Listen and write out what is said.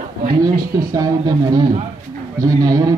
Dios te salve María, llena eres.